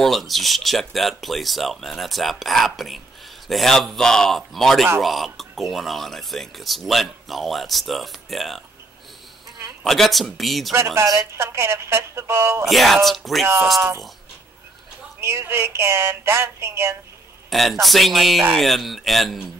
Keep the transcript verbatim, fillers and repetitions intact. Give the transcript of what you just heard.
Orleans. You should check that place out, man. That's hap- happening. They have uh, Mardi Wow. Gras going on, I think. It's Lent and all that stuff. Yeah. Mm-hmm. I got some beads once. Read about it, some kind of festival. Yeah, it's a great um, festival. Music and dancing and And something like that. singing and and.